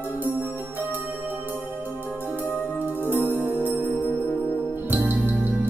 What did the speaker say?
(no speech)